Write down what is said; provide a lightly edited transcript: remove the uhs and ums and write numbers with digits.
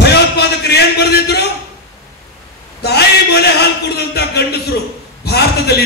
ಭಯೋತ್ಪಾದಕರು ಏನ್ ಬರೆದಿದ್ರು? ತಾಯಿ ಮೊಲೆ ಹಾಲು ಕುಡಿದಂತ ಗಂಡಸರು ಭಾರತದಲ್ಲಿ.